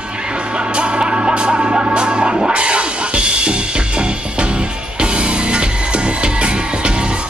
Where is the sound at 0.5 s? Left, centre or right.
Right.